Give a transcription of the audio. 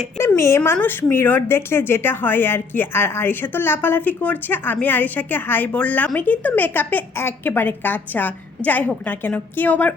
মেয়ে মানুষ মিরর দেখলে যেটা হয় আর কি। আর আরিশা তো লাফালাফি করছে, আমি আরিশাকে হাই বললাম। আমি কিন্তু মেকআপে একেবারে কাঁচা, যাই হোক না কেন, কেউ আবার।